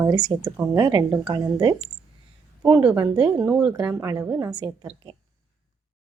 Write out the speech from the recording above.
மாதிரி சேர்த்துக்கோங்க, ரெண்டும் கலந்து. பூண்டு வந்து 100 கிராம் அளவு நான் சேர்த்துருக்கேன்.